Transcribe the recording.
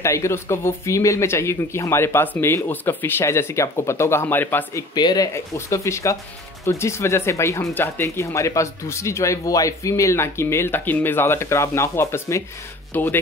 Tiger उसका वो female में चाहिए, क्योंकि हमारे पास mail Oscar fish है। जैसे कि आपको पता होगा हमारे पास एक पेयर है ओस्कर फिश का, तो जिस वजह से भाई हम चाहते हैं कि हमारे पास दूसरी जो है वो आए फीमेल ना कि मेल, ताकि इनमें ज़्यादा टकराव ना हो आपस में। तो।